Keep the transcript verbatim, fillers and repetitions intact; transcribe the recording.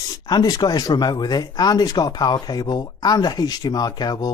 And it's got its remote with it, and it's got a power cable and a H D M I cable.